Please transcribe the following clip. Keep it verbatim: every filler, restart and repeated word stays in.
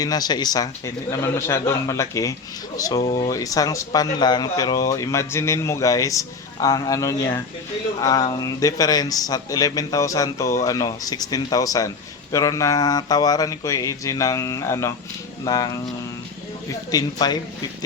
Na siya isa, hindi naman masyadong malaki. So isang span lang, pero imaginein mo guys ang ano niya, ang difference at eleven thousand to ano sixteen thousand. Pero natawaran ni Kuya A J ng ano ng fifteen five, fifteen.